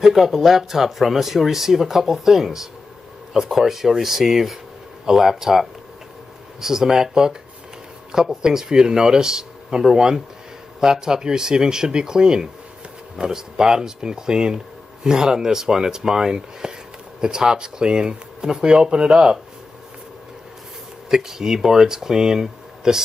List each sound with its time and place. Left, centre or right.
0.0 s speech: centre
21.1 s speech: centre